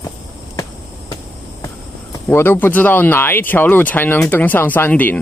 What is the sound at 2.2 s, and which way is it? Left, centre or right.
Speech, centre.